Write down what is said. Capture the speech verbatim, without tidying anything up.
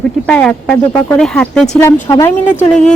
গুটি পায়ে এক পা দুপা করে হাঁটতেছিলাম, সবাই মিলে চলে গিয়ে।